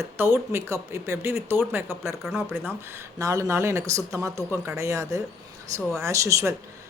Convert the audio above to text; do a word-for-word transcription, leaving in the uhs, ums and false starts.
Without makeup, இப்போ எப்படி without மேக்கப்பில் இருக்கிறனோ அப்படி தான். நாலு நாளும் எனக்கு சுத்தமாக தூக்கம் கிடையாது. So as usual.